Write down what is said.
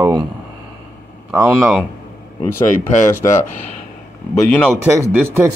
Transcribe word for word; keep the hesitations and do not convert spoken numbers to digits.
I don't know. We say he passed out. But, you know, Tex, this Texas.